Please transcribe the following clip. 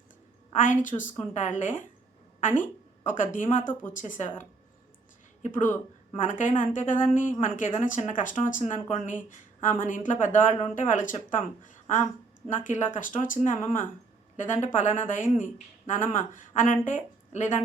ఆయన చూసుకుంటాడులే అని ఒక ధీమాతో పూజ చేసేవారు. ఇప్పుడు మనకైనా అంతే కదండి. మనకి ఏదైనా చిన్న కష్టం వచ్చిందనుకోండి, మన ఇంట్లో పెద్దవాళ్ళు ఉంటే వాళ్ళకి చెప్తాం, నాకు ఇలా కష్టం వచ్చింది అమ్మమ్మ, లేదంటే పలానాది అయింది నానమ్మ అని అంటే, లేదంటే.